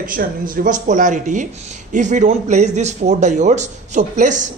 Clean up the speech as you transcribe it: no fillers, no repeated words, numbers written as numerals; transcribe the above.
In reverse polarity, if we don't place these four diodes, so plus